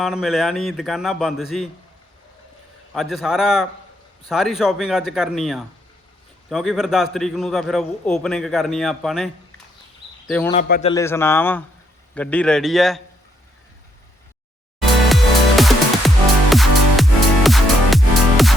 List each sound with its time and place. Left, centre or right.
0.0 s a man's voice: centre
2.9 s a man's voice: centre
10.5 s a man's voice: left
10.9 s a man's voice: centre
15.1 s music: centre